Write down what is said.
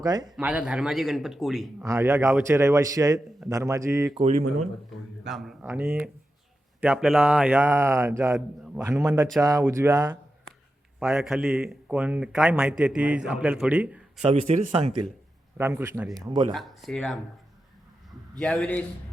काय? माझा धर्माजी गणपत कोळी. हां, या गावाचे रहिवासी आहेत धर्माजी कोळी म्हणून आणि ते आपल्याला ह्या ज्या हनुमंताच्या उजव्या पायाखाली कोण काय माहिती आहे ती आपल्याला थोडी सविस्तर सांगतील. रामकृष्ण हरी, बोला. श्रीराम. ज्यावेळेस.